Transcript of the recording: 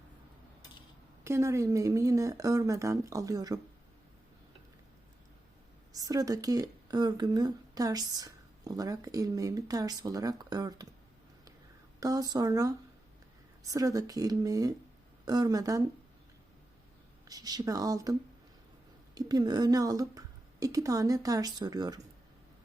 Kenar ilmeğimi yine örmeden alıyorum. Sıradaki örgümü ters olarak, ilmeğimi ters olarak ördüm. Daha sonra sıradaki ilmeği örmeden şişime aldım. İpimi öne alıp iki tane ters örüyorum.